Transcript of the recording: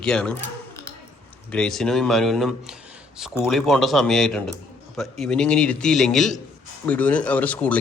ഗ്രേസിനും ഇമ്മാനുവലിനും സ്കൂളിൽ പോകേണ്ട സമയമായിട്ടുണ്ട്. അപ്പം ഇവനിങ്ങനെ ഇരുത്തിയില്ലെങ്കിൽ മിടുവിന് അവരെ സ്കൂളിലേക്ക്.